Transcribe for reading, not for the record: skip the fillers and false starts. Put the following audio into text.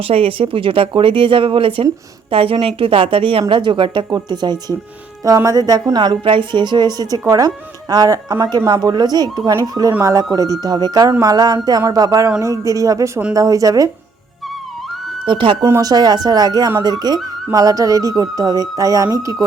মশাই এসে পুজোটা করে দিয়ে যাবে বলেছেন, তাই জন্য একটু তাড়াতাড়ি আমরা জোগাড়টা করতে চাইছি। তো আমাদের দেখো নাড়ু প্রায় শেষ হয়ে এসেছে করা। আর আমাকে মা বলল যে একটুখানি ফুলের মালা করে দিতে হবে, কারণ মালা আনতে আমার বাবার অনেক দেরি হবে, সন্ধ্যা হয়ে যাবে। তো ঠাকুরমশাই আসার আগে আমাদেরকে মালাটা রেডি করতে হবে। তাই আমি কি